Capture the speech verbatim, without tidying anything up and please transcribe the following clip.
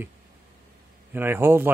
And I hold like